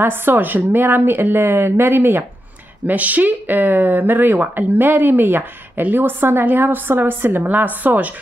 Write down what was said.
La sauge المريميه، ماشي مريوه، الماريميه اللي وصلنا عليها الرسول صلى الله عليه وسلم، la sauge.